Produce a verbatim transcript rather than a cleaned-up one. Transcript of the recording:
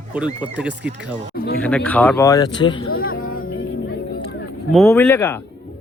পরে উপর থেকে স্কিট খাবো। এখানে খাবার পাওয়া যাচ্ছে। মোমো মিলেগা?